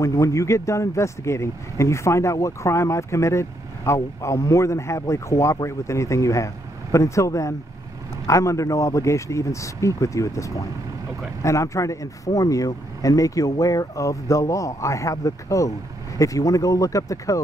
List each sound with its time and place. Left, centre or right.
0.0 s speech: left